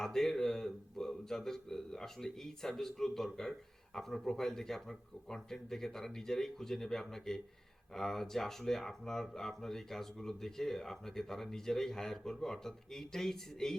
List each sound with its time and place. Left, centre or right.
0.0 s a man's voice: centre